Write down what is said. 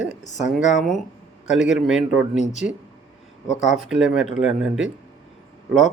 సంగాము Kaligiri main road నుంచి ఒక half కిలోమీటర్లేనండి.